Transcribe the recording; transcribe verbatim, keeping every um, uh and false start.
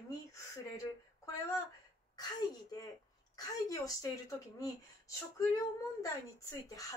に触れる。これは会議で、会議をしている時に食料問題について。